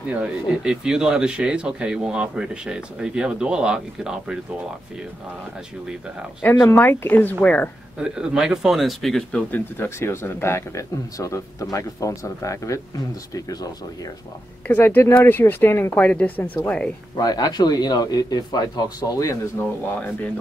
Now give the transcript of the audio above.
You know, if you don't have the shades, okay, it won't operate the shades. If you have a door lock, it could operate a door lock for you as you leave the house. And the mic is where? The microphone and speakers built into tuxedos in the back of it. So the microphone's on the back of it, the speaker's also here as well. Because I did notice you were standing quite a distance away. Right. Actually, you know, if I talk slowly and there's no ambient